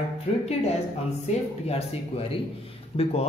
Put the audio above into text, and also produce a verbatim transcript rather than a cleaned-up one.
Treated as unsafe D R C query because